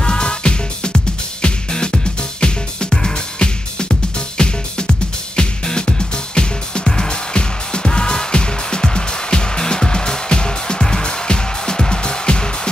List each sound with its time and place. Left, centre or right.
0.0 s music: left